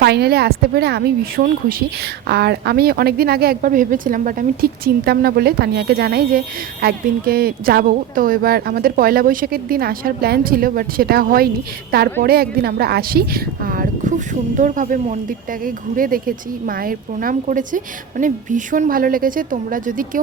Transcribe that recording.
Finally আসতে পেরে আমি ভীষণ খুশি। আর আমি অনেক দিন আগে একবার ভেবেছিলাম, বাট আমি ঠিক চিনতাম না বলে তানিয়াকে জানাই যে একদিনকে যাব। তো এবার আমাদের পয়লা বৈশাখের দিন আসার প্ল্যান ছিল, বাট সেটা হয়নি। তারপরে একদিন আমরা আসি আর খুব সুন্দরভাবে মন্দিরটাকে ঘুরে দেখেছি, মায়ের প্রণাম করেছি, মানে ভীষণ ভালো লেগেছে। তোমরা যদি কেউ